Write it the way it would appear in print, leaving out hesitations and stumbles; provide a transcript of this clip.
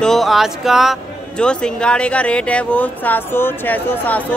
तो आज का जो सिंगाड़े का रेट है वो 700, 600, 700।